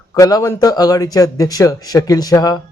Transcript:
कलावंत आघाडीचे अध्यक्ष शकील शहा.